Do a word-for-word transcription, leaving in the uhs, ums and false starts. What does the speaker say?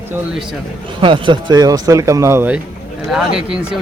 চল্লিশ টাকা। আচ্ছা আচ্ছা, এই অবস্থা হলে কেমন হবে ভাই? তাহলে আগে কিনছি।